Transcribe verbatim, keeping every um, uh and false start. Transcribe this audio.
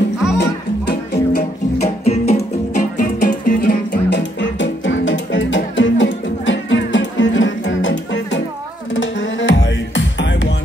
I, I want.